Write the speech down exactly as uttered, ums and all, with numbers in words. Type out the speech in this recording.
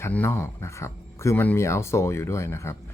ชั้นนอกนะครับ คือมันมีเอาโซอยู่ด้วยนะครับ